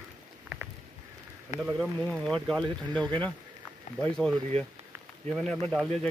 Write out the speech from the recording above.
ठंडा लग रहा है, मुँह होंठ गाल ऐसे ठंडे हो गए ना, बारिश और हो रही है। ये मैंने अपना डाल दिया।